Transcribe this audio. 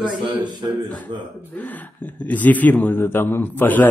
Потрясающая вещь, да. Зефир можно там пожарить.